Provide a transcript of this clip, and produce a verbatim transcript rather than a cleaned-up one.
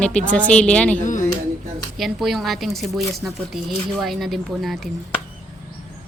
Nipid sa sili yan eh. Yan po yung ating sibuyas na puti. Hihiwain na din po natin.